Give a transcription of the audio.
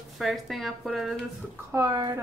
First thing I pulled out of this card,